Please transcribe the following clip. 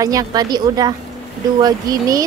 Banyak tadi udah dua gini.